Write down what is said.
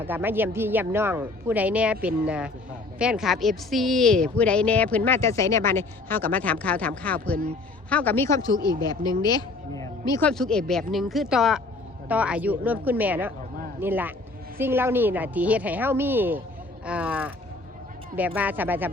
ก็มาเยี่ยมพี่เยี่ยมน้อง ผู้ใดแน่เป็นแฟนคลับ FC ผู้ใดแน่เพิ่นมาแต่ไสแน่บ้านนี้เฮาก็มาถามข่าวถามคราวเพิ่น เฮาก็มีความสุขอีกแบบหนึ่งเด้ แม่น มีความสุขอีกแบบหนึ่งคือต่ออายุเนาะคุณแม่เนาะ เข้ามา นี่ล่ะ สิ่งเหล่านี้ล่ะที่เฮ็ดให้เฮามีแบบว่าสบายๆ